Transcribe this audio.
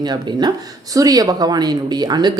அப்படின்னா சூரிய பகவானினுடைய.